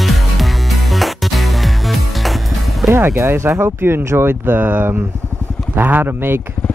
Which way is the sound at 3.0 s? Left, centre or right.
Right.